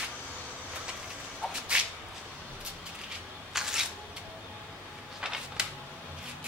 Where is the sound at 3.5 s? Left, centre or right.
Centre.